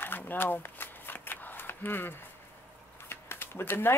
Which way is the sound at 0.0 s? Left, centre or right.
Left.